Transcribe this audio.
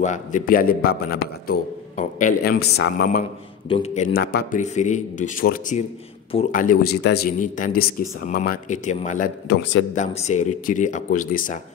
Depuis ale ba banabagatɔ, elle aime sa maman, donc elle n'a pas préféré de sortir pour aller aux États-Unis tandis que sa maman était malade. Donc cette dame s'est retirée à cause de ça.